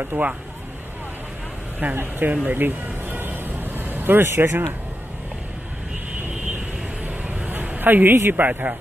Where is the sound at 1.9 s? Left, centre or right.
Right.